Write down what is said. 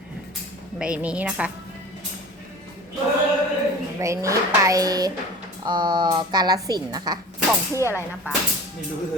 ใบนี้นะคะ ใบนี้ไป กาฬสินธุ์นะคะ ของพี่อะไรนะป๊า ไม่รู้.